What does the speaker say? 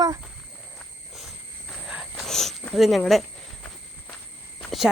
അത് ഞങ്ങളുടെ.